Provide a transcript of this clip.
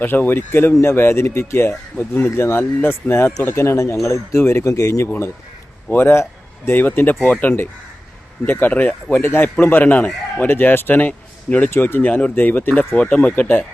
പക്ഷെ ഒരിക്കലും എന്നെ വേദനിപ്പിക്കുക ഇതൊന്നുമില്ല. നല്ല സ്നേഹത്തോടക്കനാണ് ഞങ്ങൾ ഇതുവരെക്കും കഴിഞ്ഞു പോണത്. ഓരോ ദൈവത്തിന്റെ ഫോട്ടോ ഉണ്ട് എന്റെ കടറ. ഓന്റെ ഞാൻ എപ്പോഴും പറയണതാണ്, ഓന്റെ ജ്യേഷ്ഠനെ എന്നോട് ചോദിച്ചു, ഞാനൊരു ദൈവത്തിന്റെ ഫോട്ടോ വെക്കട്ടെ.